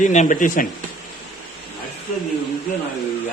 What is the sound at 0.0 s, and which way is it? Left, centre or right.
Speech, left.